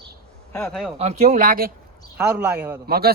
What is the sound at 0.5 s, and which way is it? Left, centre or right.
Speech, centre.